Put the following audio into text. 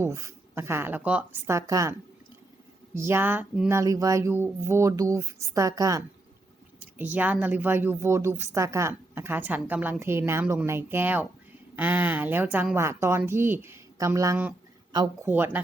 В นะคะ แล้วก็ стакан. Я наливаю воду в стакан. Я наливаю воду в стакан นะคะ ฉันกำลังเทน้ำลงในแก้ว แล้วจังหวะตอนที่กำลังเอาขวดนะ